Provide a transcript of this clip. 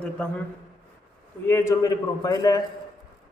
देता हूँ। तो ये जो मेरी प्रोफाइल है।